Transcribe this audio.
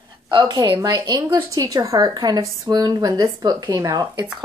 Okay, my English teacher heart kind of swooned when this book came out. It's